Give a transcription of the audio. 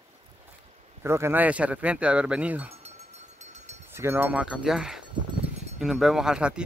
Creo que nadie se arrepiente de haber venido. Así que nos vamos a cambiar y nos vemos al ratito.